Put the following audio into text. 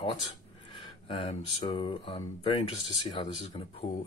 Hot. So I'm very interested to see how this is going to pull.